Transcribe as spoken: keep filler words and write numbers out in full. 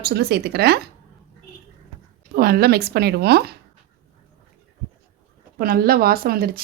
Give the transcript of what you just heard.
வந்து சேர்த்துக்கிறேன். இப்போ நல்லா மிக்ஸ் பண்ணிவிடுவோம். இப்போ நல்லா வாசம் வந்துடுச்சு.